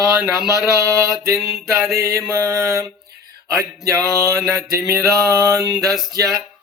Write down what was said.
ನಮರಾತಿಂತರೇಮ ಅಜ್ಞಾನತಿಮಿರಾಂಧಸ್ಯ.